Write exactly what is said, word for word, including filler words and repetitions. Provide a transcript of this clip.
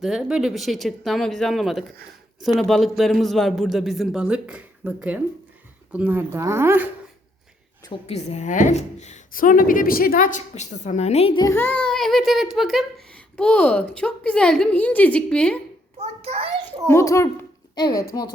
Böyle bir şey çıktı ama biz anlamadık. Sonra balıklarımız var burada, bizim balık. Bakın. Bunlar da çok güzel. Sonra bir de bir şey daha çıkmıştı sana. Neydi? Ha evet evet bakın. Bu çok güzel değil mi? İncecik bir motor. Evet, motor.